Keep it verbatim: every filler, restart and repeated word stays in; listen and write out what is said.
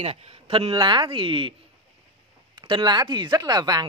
Này, thân lá thì thân lá thì rất là vàng.